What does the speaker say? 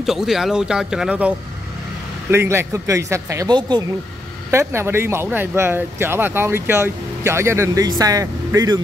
Chủ thì alo cho Trần Anh Ô tô. Liền lạc cực kỳ sạch sẽ vô cùng luôn. Tết nào mà đi mẫu này về chở bà con đi chơi, chở gia đình đi xa, đi đường.